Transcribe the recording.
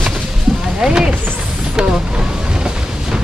Adesso.